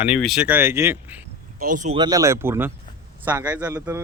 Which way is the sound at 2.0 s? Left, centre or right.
Centre.